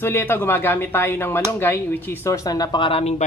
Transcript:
Usually ito, gumagamit tayo ng malunggay, which is source ng napakaraming